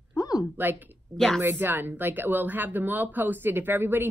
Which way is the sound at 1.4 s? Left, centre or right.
Right.